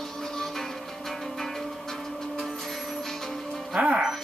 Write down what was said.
Ah!